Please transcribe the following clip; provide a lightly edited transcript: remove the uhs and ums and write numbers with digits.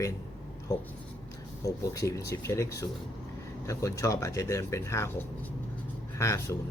เป็น 6 6บวก4เป็น10ใช้เลข0ถ้าคนชอบอาจจะเดินเป็น 5 6 5 0